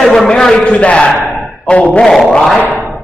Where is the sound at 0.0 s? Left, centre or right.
Centre.